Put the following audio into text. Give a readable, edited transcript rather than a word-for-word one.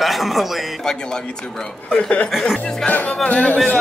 Family. Fucking love you too, bro. Just got to move a little bit.